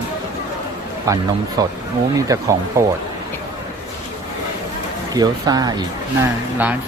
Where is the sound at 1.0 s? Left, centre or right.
Centre.